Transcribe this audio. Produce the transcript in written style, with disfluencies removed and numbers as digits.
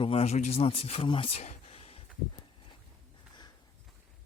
Вежу дізнатися інформацію.